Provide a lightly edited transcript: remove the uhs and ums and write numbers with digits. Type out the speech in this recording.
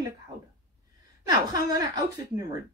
Houden. Nou, gaan we naar outfit nummer